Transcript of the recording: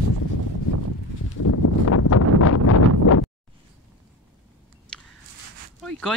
Right guys.